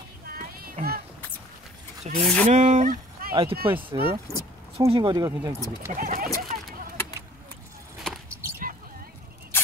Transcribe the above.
자, 조종기는 IT4S 송신거리가 굉장히 길겠죠.